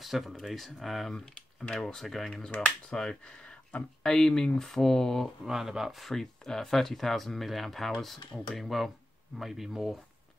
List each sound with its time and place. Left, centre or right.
0.0 s speech: centre
1.1 s speech: centre
2.0 s speech: centre
2.6 s speech: centre
5.4 s speech: centre
5.9 s speech: centre